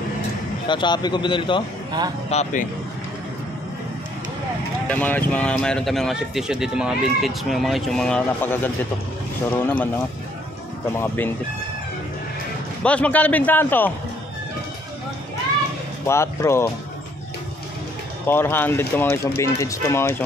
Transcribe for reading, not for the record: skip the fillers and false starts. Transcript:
Sa Shopee ko binili to? Ha? Shopee. Kaya mga guys, mga mayroon kami mga safety shoe dito, mga vintage, mga guys, yung mga napakaganda ito. Suro naman, no? Ito mga vintage. Boss, magkano bintahan to? 4. 400 to mga guys, yung vintage to mga guys.